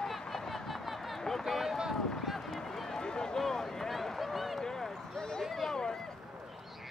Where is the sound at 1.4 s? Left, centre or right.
Centre.